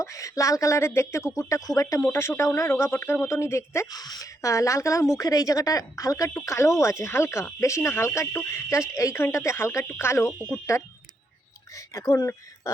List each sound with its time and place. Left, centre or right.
0.0 s a woman's voice: left
2.1 s a woman's voice: left
3.9 s a woman's voice: left
11.9 s speech: left